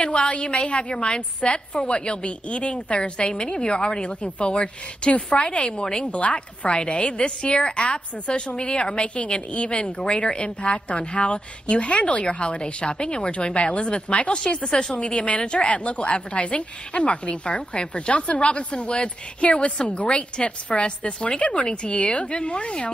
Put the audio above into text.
And while you may have your mind set for what you'll be eating Thursday, many of you are already looking forward to Friday morning, Black Friday. This year, apps and social media are making an even greater impact on how you handle your holiday shopping. And we're joined by Elizabeth Michaels. She's the social media manager at local advertising and marketing firm Cranford Johnson Robinson Woods, here with some great tips for us this morning. Good morning to you. Good morning,